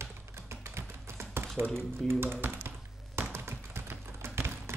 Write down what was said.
Sorry, by.